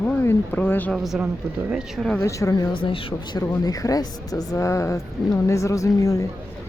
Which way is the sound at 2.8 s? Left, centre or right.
Left.